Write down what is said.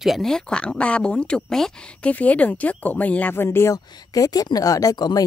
Chuyển hết khoảng 30-40 mét. Cái phía đường trước của mình là vườn điều. Kế tiếp nữa ở đây của mình.